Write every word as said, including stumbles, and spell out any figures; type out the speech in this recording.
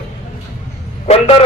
కొందరు.